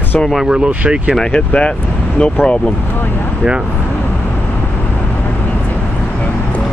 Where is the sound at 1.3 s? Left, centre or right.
Left.